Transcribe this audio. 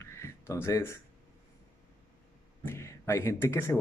Entonces, hay gente que se